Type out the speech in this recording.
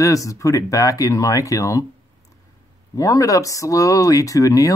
This is put it back in my kiln. Warm it up slowly to anneal.